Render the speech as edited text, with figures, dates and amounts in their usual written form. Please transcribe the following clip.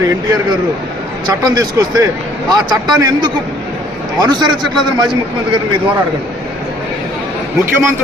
ఎన్టీఆర్ గారు చట్టం తీసుకొస్తే ఆ చట్టాన్ని ఎందుకు అనుసరించట్లేదని మాజీ ముఖ్యమంత్రి గారిని మీ ద్వారా అడగండి. ముఖ్యమంత్రి.